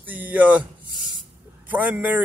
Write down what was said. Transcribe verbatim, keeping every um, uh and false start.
The uh, primary.